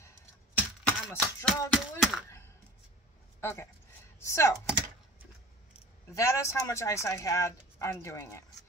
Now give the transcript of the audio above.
I'm a struggler. Okay, so that is how much ice I had on doing it.